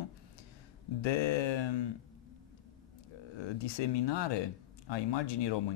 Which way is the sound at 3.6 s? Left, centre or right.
Left.